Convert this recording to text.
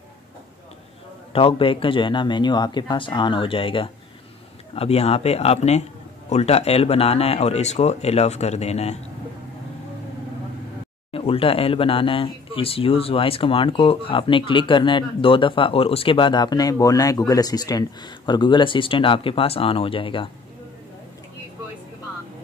Talk back का जो है ना मेन्यू आपके पास ऑन हो जाएगा। अब यहाँ पे आपने उल्टा एल बनाना है और इसको अलाउ कर देना है। उल्टा एल बनाना है। इस use voice command को आपने क्लिक करना है दो दफ़ा और उसके बाद आपने बोलना है गूगल असिस्टेंट और गूगल असिस्टेंट आपके पास ऑन हो जाएगा।